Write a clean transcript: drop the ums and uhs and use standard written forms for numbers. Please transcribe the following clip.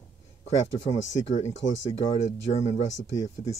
Crafted from a secret and closely guarded German recipe of 50